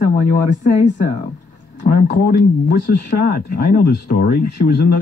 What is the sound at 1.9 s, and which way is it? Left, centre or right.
Speech, left.